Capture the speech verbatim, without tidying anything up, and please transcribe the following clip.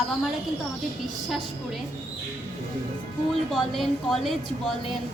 বাবা মারা কিন্তু আমাদের বিশ্বাস করে স্কুল বলেন, কলেজ বলেন।